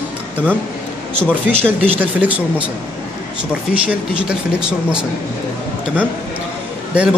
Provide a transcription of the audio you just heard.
تمام. Superficial digital flexor muscle، superficial digital flexor muscle، تمام. ده أنا.